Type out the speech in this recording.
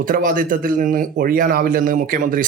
ഉത്തരവാദിത്തത്തിൽ നിന്ന് ഒഴിയാനാവില്ലെന്ന് മുഖ്യമന്ത്രി.